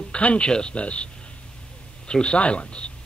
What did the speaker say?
Consciousness through silence.